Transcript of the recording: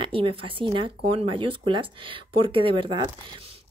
Y me fascina con mayúsculas porque de verdad.